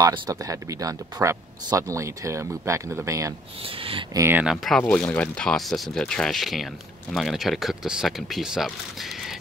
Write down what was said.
Lot of stuff that had to be done to prep suddenly to move back into the van. And I'm probably going to go ahead and toss this into a trash can. I'm not going to try to cook the second piece up.